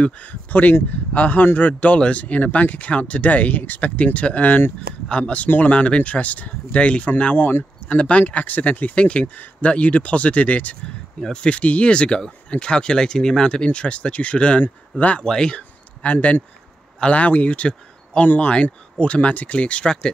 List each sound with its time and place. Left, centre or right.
0.0 s speech: left
5.0 s speech: centre
7.3 s speech: left
7.9 s speech: left
11.1 s speech: centre; by 15.2 s left
15.2 s speech: centre
18.2 s speech: left
18.5 s speech: left